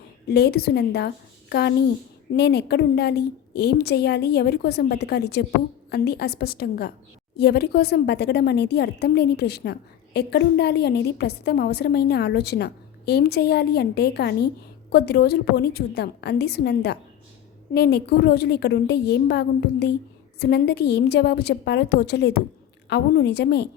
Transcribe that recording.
లేదు సునందా! కానీ నేనెక్కడుండాలి? ఏం చెయ్యాలి? ఎవరికోసం బతకాలి చెప్పు? అంది అస్పష్టంగా. ఎవరికోసం బతకడమనేది అర్థంలేని ప్రశ్న. ఎక్కడుండాలి అనేది ప్రస్తుతం అవసరమైన ఆలోచన. ఏం చెయ్యాలి అంటే కానీ కొద్దిరోజులు పోనీ చూద్దాం అంది సునంద. నేనెక్కువ రోజులు ఇక్కడుంటే ఏం బాగుంటుంది? సునందకి ఏం జవాబు చెప్పాలో తోచలేదు. అవును నిజమే.